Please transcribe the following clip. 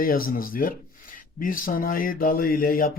Yazınız diyor. Bir sanayi dalı ile yapı